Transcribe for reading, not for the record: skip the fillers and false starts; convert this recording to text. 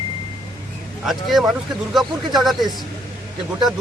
আজকে মানুষকে দুর্গাপুরকে জাগাতে এসেছি যে গোটা।